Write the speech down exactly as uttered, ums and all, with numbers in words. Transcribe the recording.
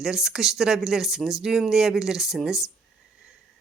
Sıkıştırabilirsiniz, düğümleyebilirsiniz.